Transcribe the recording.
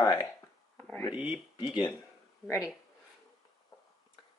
All right. Ready, begin. Ready.